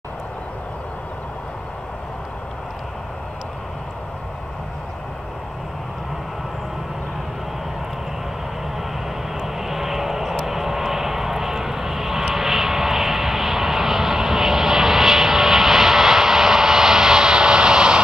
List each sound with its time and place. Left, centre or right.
9.6 s vehicle: centre; by 18.0 s right